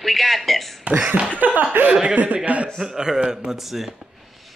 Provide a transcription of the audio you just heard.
We got this. Let me go get the guys. All right, let's see.